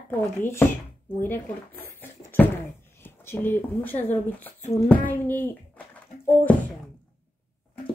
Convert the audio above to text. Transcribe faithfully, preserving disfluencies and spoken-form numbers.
Pobić mój rekord z wczoraj, czyli muszę zrobić co najmniej osiem.